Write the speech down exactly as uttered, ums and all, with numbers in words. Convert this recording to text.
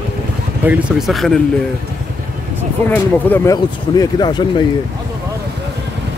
الراجل لسه بيسخن ال- الفرن اللي المفروض اما ياخد سخونيه كده عشان ما ي...